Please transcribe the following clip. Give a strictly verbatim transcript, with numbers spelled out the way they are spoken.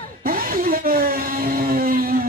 Ayo.